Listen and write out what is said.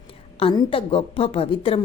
అంత గొప్ప పవిత్రమైన.